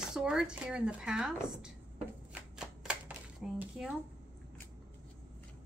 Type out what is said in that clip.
Swords here in the past. Thank you.